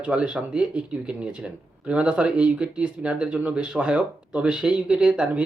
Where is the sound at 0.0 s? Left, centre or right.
Centre.